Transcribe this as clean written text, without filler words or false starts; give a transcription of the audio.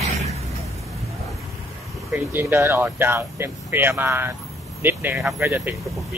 คือจริงๆเดินออกจากเอ็มสเฟียร์มานิดนึงนะครับ ก็จะถึงสุขุมวิท